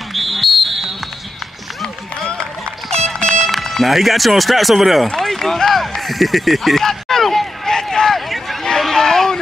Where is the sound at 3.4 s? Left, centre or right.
Centre.